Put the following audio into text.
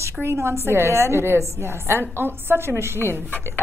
Screen once again. Yes, it is. Yes. And on such a machine,